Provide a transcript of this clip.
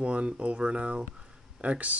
1 over now x